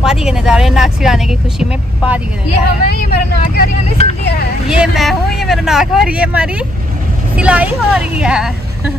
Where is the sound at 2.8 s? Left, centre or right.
Left.